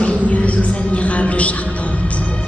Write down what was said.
Ingénieuse aux admirables charpentes.